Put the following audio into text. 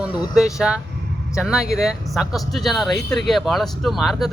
ಒಂದು ಉದ್ದೇಶ ಚೆನ್ನಾಗಿದೆ. ಸಾಕಷ್ಟು ಜನ ರೈತರಿಗೆ ಭಾಳಷ್ಟು ಮಾರ್ಗದರ್ಶನ.